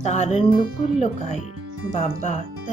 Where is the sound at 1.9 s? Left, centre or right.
Centre.